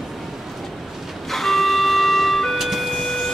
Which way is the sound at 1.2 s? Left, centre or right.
Centre.